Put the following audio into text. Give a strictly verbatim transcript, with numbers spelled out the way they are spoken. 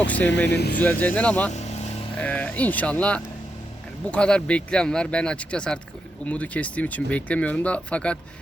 Yok S M'nin düzeleceğinden ama e, inşallah yani bu kadar bekleyen var. Ben açıkçası artık umudu kestiğim için beklemiyorum da fakat.